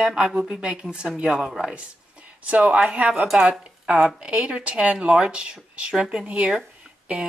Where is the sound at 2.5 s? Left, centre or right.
Right.